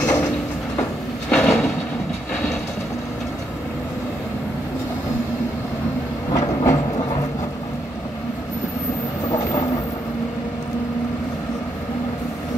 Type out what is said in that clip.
(no speech)